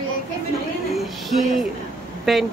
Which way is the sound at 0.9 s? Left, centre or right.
Centre.